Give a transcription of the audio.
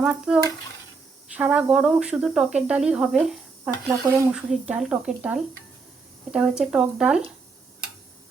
আমার তো সারা গরম শুধু টকের ডালই হবে, পাতলা করে মুসুরির ডাল, টকের ডাল। এটা হচ্ছে টক ডাল।